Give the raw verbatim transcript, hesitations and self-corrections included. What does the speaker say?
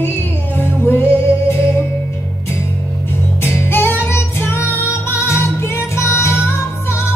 Away. Every time I get my arms